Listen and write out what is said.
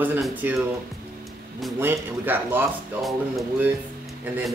Wasn't until we went and we got lost all in the woods, and then